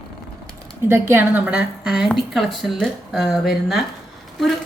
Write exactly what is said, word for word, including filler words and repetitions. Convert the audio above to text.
ഇതൊക്കെയാണ് നമ്മുടെ ആൻറ്റിക് കളക്ഷനിൽ വരുന്ന ഒരു.